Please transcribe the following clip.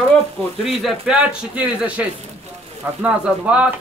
Коробку 3 за 5, 4 за 6. Одна за 2.